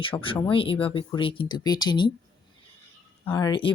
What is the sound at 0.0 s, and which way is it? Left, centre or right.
Speech, centre.